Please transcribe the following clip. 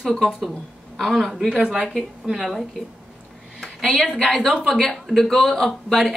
Feel comfortable. I don't know. Do you guys like it? I mean, I like it. And yes, guys, don't forget the goal of by the